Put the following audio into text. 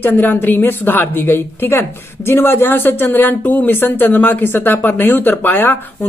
चंद्रयान 3 में सुधार दी गई। ठीक है, जिन वजहों से चंद्रयान 2 मिशन चंद्रमा की सतह पर नहीं उतर पाया।